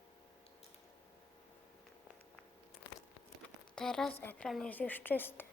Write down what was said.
Teraz ekran jest już czysty.